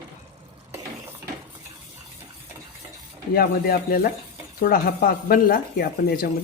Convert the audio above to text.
यामध्ये आपल्याला थोडा हा पाक बनला की आपण याच्यामध्ये.